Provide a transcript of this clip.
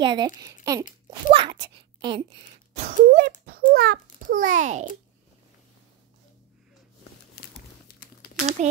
Together and quat and plip plop play.